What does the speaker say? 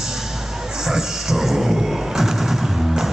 Festival.